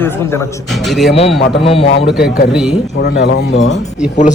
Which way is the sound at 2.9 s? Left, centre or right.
Left.